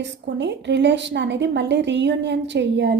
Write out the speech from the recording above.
తీసుకుని రిలేషన్ అనేది మళ్ళీ రీయూనియన్ చెయ్యాలి.